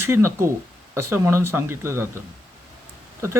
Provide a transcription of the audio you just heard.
नको असं म्हणून सांगितलं जातं. तर ते.